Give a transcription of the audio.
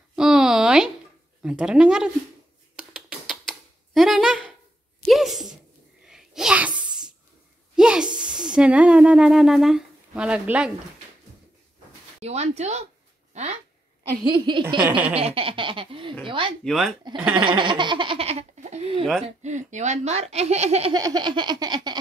Oy. Tara na nga rin. Tara na. Yes. Yes. Yes. Na, na, na, na, na, na, na. Malaglag. You want to? Huh? You want? You want? You want? You want more?